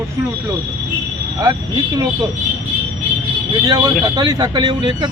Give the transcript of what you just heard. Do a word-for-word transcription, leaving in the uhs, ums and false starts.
उठलं उठलं होतं. आज हीच लोक मीडियावर सकाळी सकाळी येऊन एकच.